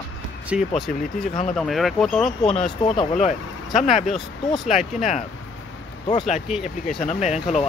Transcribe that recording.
ꯁꯤꯒꯤ ꯄꯣꯁꯤꯕꯤꯂꯤꯇꯤꯁꯦ ꯈꯪꯒꯗꯧꯅꯦ. ꯔꯦꯀꯣꯔꯠ ꯇꯧꯔꯒ ꯀꯣꯟꯅ ꯁ꯭ꯇꯣꯔ ꯇꯧꯔꯒ ꯂꯣꯏꯔꯦ. ꯁꯝꯅ ꯍꯥꯏꯔꯕꯗ ꯇꯣꯔꯆ ꯂꯥꯏꯠꯀꯤꯅꯦ, ꯇꯣꯔꯆ ꯂꯥꯏꯠꯀꯤ ꯑꯦꯄ꯭ꯂꯤꯀꯦꯁꯟ ꯑꯃ ꯂꯩꯔꯦꯅ ꯈꯜꯂꯣ.